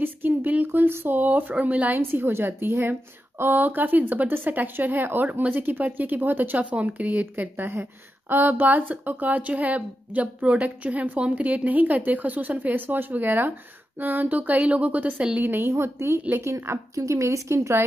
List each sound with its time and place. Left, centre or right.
0.0 s a sound: right
0.7 s speech: right
2.0 s a woman's voice: right
6.7 s speech: right
15.4 s a woman's voice: right
15.7 s a woman's voice: right
16.4 s speech: right